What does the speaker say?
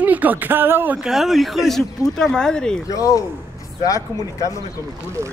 Nikocado Avocado, hijo de su puta madre. Yo, estaba comunicándome con mi culo.